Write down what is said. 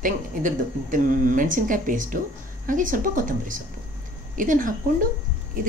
ಇದ್ರದ್ದು ಮೆಣಸಿನ್ಕಾಯಿ ಪೇಸ್ಟು, ಹಾಗೆ ಸ್ವಲ್ಪ ಕೊತ್ತಂಬರಿ ಸೊಪ್ಪು, ಇದನ್ನು ಹಾಕ್ಕೊಂಡು.